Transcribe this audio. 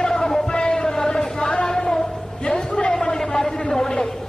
ఒక 35-40 స్థానాలను గెలుచుకునేటువంటి పరిస్థితి ఉండే.